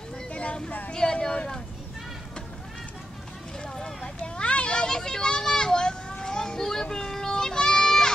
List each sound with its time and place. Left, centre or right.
0.3 s vehicle: left
0.8 s a sound: centre
3.6 s vehicle: centre
4.4 s children playing: left